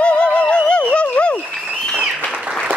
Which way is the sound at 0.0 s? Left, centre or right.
Left.